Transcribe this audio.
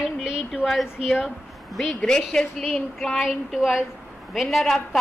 Kindly to us here, be graciously inclined to us, winner of